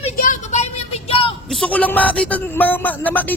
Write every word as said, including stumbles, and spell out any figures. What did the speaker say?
Video! Babae mo yung video! Gusto ko lang makita, ma, ma- na makita.